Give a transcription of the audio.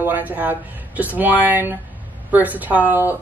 I wanted to have just one versatile